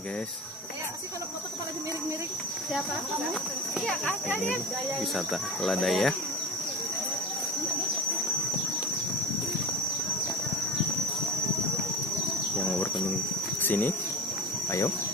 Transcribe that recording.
Guys. Siapa? Iya, Ini wisata Ladaya. Yang mau berkunjung sini, ayo.